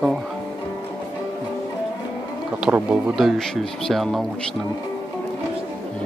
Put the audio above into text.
Который был выдающимся научным.